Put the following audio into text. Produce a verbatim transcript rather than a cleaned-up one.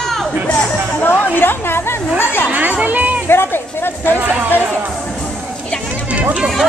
No, mira, nada, nunca. Ándale. Espérate, espérate, espérese, espérese.